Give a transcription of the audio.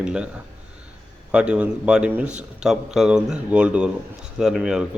இல்லை. பாடி வந்து, பாடி means top colour வந்து கோல்டு வரும். அது அருமையாக இருக்கும்.